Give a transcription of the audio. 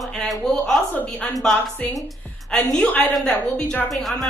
And I will also be unboxing a new item that will be dropping on my